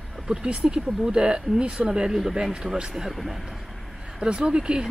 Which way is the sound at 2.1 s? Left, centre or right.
Centre.